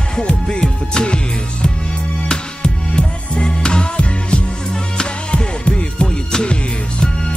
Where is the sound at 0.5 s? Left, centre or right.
Left.